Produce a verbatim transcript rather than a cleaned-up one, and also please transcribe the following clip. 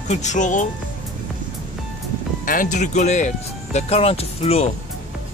Control and regulate the current flow.